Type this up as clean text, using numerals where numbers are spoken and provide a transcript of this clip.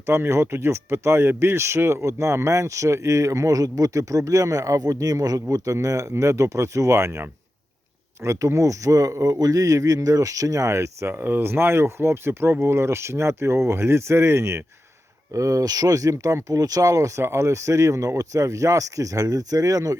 Там його тоді впитає більше, одна менше, і можуть бути проблеми, а в одній можуть бути недопрацювання. Тому в олії він не розчиняється. Знаю, хлопці пробували розчиняти його в гліцерині. Щось їм там получалося, але все рівно оця в'язкість гліцерину.